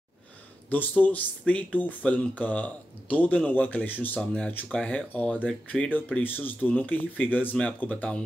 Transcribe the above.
दोस्तों, स्त्री 2 फिल्म का 2 दिनों का कलेक्शन सामने आ चुका है और ट्रेड और प्रोड्यूसर्स दोनों के ही फिगर्स मैं आपको बताऊंगा।